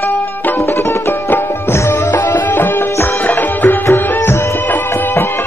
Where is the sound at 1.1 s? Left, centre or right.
Left.